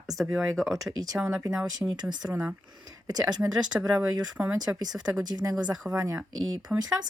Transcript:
Zdobiła jego oczy i ciało napinało się niczym struna. Wiecie, aż mnie dreszcze brały już w momencie opisów tego dziwnego zachowania i pomyślałam.